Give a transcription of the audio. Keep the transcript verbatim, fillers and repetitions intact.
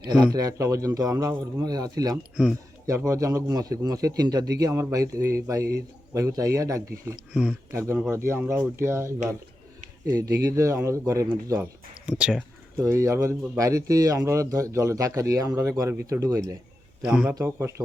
রাত্রে একটা পর্যন্ত আমরা ওরকম আছিলাম। হুম। তারপর যে আমরা ঘুমাচ্ছি ঘুমাচ্ছি তিনটার দিকে আমার বাড়িতে বাড়িতে আইয়া ডাক দিছি। হুম। ডাক দেওয়ার পর দিয়ে আমরা উঠিয়া এবার এই দেখি যে আমরা ঘরের মধ্যে জল। আচ্ছা। তো এই আবার বাইরেতে আমরা ধ- জলে ধাক্কা দিয়ে আমরা ঘরের ভিতরে ঢুকাইলে তো আমরা তো কষ্ট।